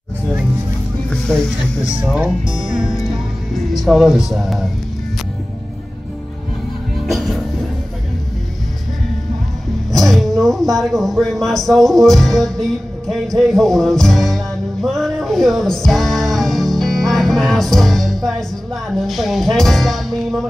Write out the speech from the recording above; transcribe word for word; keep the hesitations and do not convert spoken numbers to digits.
In the States with this song. It's called Other Side. Ain't nobody gonna break my soul. Words cut deep, I can't take hold. I'm shining like new money on the other side. I come out swinging fast as lightning, thinking can't stop me, mama.